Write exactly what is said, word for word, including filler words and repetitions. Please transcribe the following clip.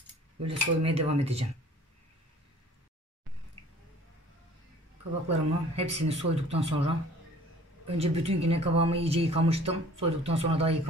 Böyle soymaya devam edeceğim. Kabaklarımı hepsini soyduktan sonra, önce bütün güne kabağımı iyice yıkamıştım. Soyduktan sonra daha yıkamıştım.